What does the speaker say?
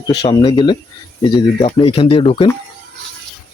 একটু সামনে গেলে এই যে যদি আপনি এখান দিয়ে ঢোকেন।